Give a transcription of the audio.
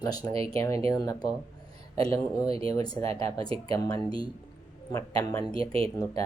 ഭക്ഷണം കഴിക്കാൻ വേണ്ടി നിന്നപ്പോൾ എല്ലാം വീഡിയോ പിടിച്ചതാട്ടാ. അപ്പോൾ ചിക്കൻ മന്തി, മട്ടൻ മന്തിയൊക്കെ ആയിരുന്നു കേട്ടോ.